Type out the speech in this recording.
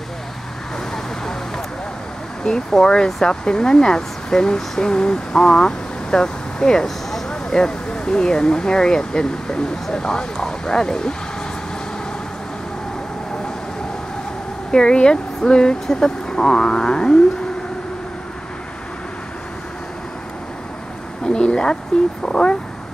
E4 is up in the nest finishing off the fish if he and Harriet didn't finish it off already. Harriet flew to the pond. Any left, E4?